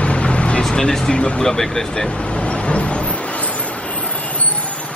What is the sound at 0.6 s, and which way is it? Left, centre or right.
Speech, left.